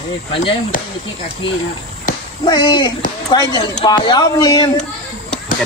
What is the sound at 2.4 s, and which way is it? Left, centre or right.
Speech, centre.